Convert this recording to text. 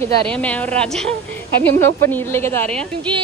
जा रहे हैं मैं और राजा, अभी हम लोग पनीर लेके जा रहे हैं क्योंकि।